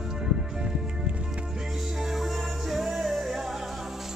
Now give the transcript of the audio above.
I się nadzieja.